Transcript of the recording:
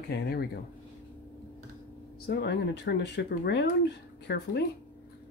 Okay, there we go. So I'm going to turn the strip around carefully.